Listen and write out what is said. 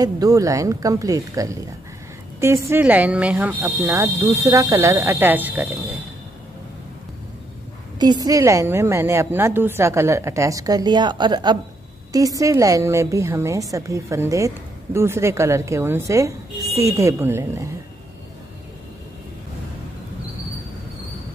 दो line complete कर लिया। तीसरी लाइन में हम अपना दूसरा कलर अटैच करेंगे। तीसरी लाइन में मैंने अपना दूसरा कलर अटैच कर लिया और अब तीसरी लाइन में भी हमें सभी फंदे दूसरे कलर के ऊन से सीधे बुन लेने हैं।